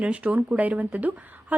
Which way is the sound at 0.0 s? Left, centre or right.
Right.